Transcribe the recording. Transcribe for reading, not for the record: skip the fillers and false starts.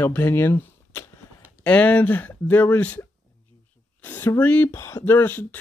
Opinion. And there was